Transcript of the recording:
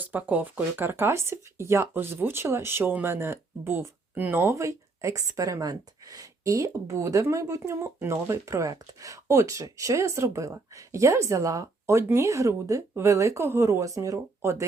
Розпаковкою каркасів я озвучила, що у мене був новий експеримент і буде в майбутньому новий проект. Отже, що я зробила? Я взяла одні груди великого розміру,